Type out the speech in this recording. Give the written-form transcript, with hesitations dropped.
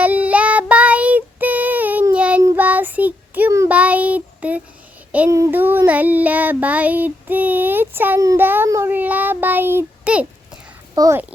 നല്ല ബൈത്ത്, ഞാൻ വാസിക്കും ബൈത്ത്, എന്തു നല്ല ബൈത്ത്, ചന്തമുള്ള ബൈത്ത്. അപ്പോൾ.